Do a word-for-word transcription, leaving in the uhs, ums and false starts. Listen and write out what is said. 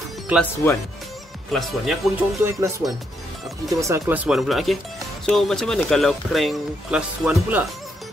Class one. Class one. Ni aku bagi contoh eh, class one. Aku cerita pasal class one pula, okay. So macam mana kalau crank class one pula?